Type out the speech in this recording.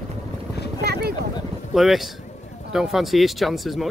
Is that a big one? Lewis, I don't fancy his chances much.